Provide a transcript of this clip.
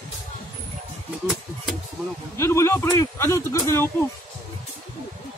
Yan, wala pre. Ano, gagalaw ko.